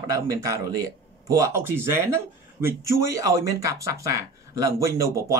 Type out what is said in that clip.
ផ្ដើមមានការរលាក ព្រោះអុកស៊ីហ្សែនហ្នឹងវាជួយឲ្យមានការផ្សះផ្សាឡើងវិញនៅប្រព័ន្ធ។